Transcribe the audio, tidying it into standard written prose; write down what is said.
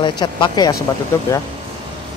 Lecet pakai ya Sobat YouTube ya.